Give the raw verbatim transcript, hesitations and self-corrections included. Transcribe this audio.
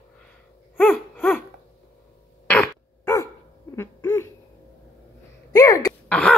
Huh, huh. Uh, mm, mm. There. Aha.